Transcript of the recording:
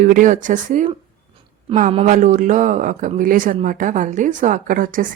Video వచ్చేసి మా అమ్మ వాళ్ళ ఊర్లో ఒక విలేజ్ అనమాట వాళ్ళది. సో అక్కడ వచ్చేసి.